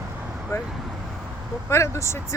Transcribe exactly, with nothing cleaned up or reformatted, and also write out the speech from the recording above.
Попереду ще.